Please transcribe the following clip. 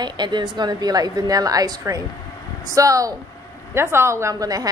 And then it's going to be like vanilla ice cream. So that's all I'm going to